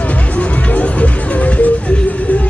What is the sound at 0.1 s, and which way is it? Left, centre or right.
Music, left.